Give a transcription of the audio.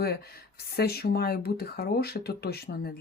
Все, що має бути хороше, то точно не